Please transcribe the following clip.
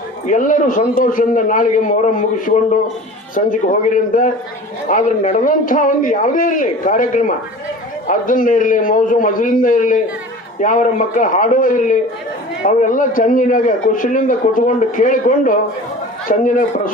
ಎಲ್ಲರೂ ಸಂತೋಷದಿಂದ ನಾಳೆಗೆ ಮೊಹರಂ ಮುಗಿಸಿಕೊಂಡು ಸಂಜೆಗೆ ಹೋಗಿರಿ ಅಂತ. ಆದ್ರೆ ನಡೆದಂಥ ಒಂದು ಯಾವುದೇ ಇರಲಿ ಕಾರ್ಯಕ್ರಮ, ಅದನ್ನ ಇರಲಿ, ಮೌಸು ಮಜಲಿಂದ ಇರಲಿ, ಯಾವ ಮಕ್ಕಳು ಹಾಡುವ ಇರಲಿ, ಅವೆಲ್ಲ ಸಂಜೆನಾಗ ಖುಷಿಲಿಂದ ಕುತ್ಕೊಂಡು ಕೇಳಿಕೊಂಡು ಸಂಜೆನಾಗ.